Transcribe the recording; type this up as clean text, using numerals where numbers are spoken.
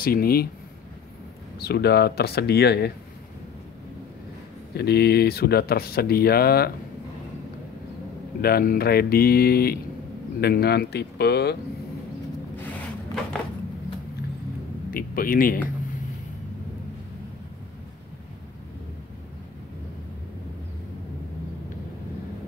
Sini sudah tersedia ya. Jadi sudah tersedia dan ready dengan tipe ini ya.